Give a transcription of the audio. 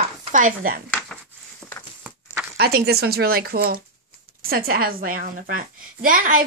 Five of them. I think this one's really cool since it has Leia on the front. Then I